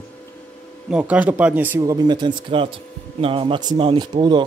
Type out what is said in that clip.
No každopádne si urobíme ten skrat na maximálnych prúdoch.